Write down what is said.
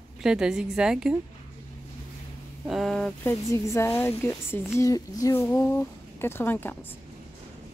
Plaid à zigzag. Plaid zigzag, c'est 10,95 €.